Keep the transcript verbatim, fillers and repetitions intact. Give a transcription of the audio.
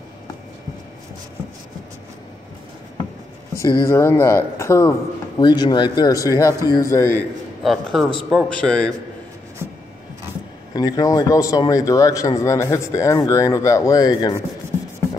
See, these are in that curved region right there, so you have to use a, a curved spoke shave, and you can only go so many directions, and then it hits the end grain of that leg and it